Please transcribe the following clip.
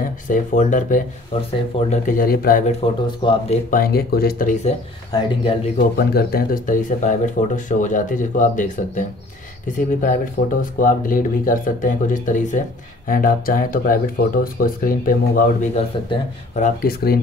Save folder पे, और save folder के जरिए प्राइवेट फ़ोटोज़ को आप देख पाएंगे। कुछ इस तरीके से हाइडिंग गैलरी को ओपन करते हैं तो इस तरीके से private photos show हो जाती है, जिसको आप देख सकते हैं। किसी भी प्राइवेट फ़ोटोज़ को आप डिलीट भी कर सकते हैं कुछ इस तरीके से। एंड आप चाहें तो प्राइवेट फ़ोटोज़ को स्क्रीन पे मूव आउट भी कर सकते हैं और आपकी स्क्रीन।